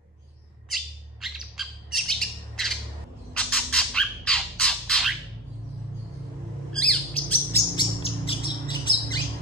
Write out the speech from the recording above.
(no speech)